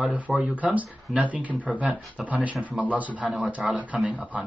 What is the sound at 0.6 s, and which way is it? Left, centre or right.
Speech, right.